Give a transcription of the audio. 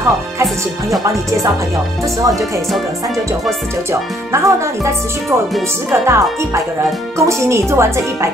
后开始请朋友帮你介绍朋友，这时候你就可以收个399或499。然后呢，你再持续做50个到100个人，恭喜你做完这100。